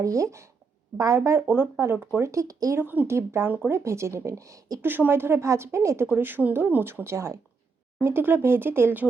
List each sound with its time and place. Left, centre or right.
0.0 s speech: right
1.5 s a woman's voice: right
2.7 s speech: right
3.1 s a woman's voice: right
4.8 s a woman's voice: right
6.1 s a woman's voice: right